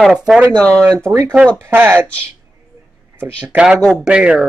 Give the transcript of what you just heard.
Out of 49, three-color patch for the Chicago Bears.